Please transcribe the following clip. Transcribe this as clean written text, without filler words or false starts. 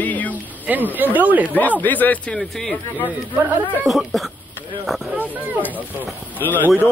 You. And Dooley. This is 10 and 10. Yeah. What other team? We doing?